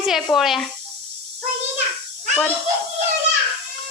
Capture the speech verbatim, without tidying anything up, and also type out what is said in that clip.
आहे पोळ्या पर.